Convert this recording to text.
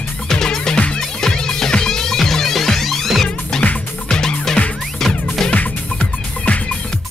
(no speech)